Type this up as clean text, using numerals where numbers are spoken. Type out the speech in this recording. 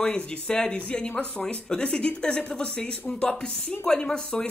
De séries e animações, eu decidi trazer para vocês um top 5 animações.